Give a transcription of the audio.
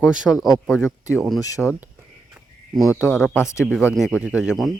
প্রকৌশল ও প্রযুক্তি অনুষদ মূলত আরও পাঁচটি বিভাগ নিয়ে গঠিত, যেমন।